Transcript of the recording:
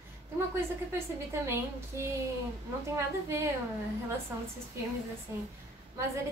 Tem uma coisa que eu percebi também que não tem nada a ver a relação desses filmes, assim, mas ele